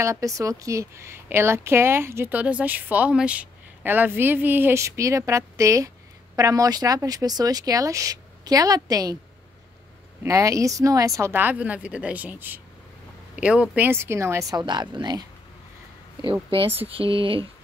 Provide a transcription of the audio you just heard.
Aquela pessoa que ela quer de todas as formas, ela vive e respira para ter, para mostrar para as pessoas que ela tem, né? Isso não é saudável na vida da gente. Eu penso que não é saudável, né? Eu penso que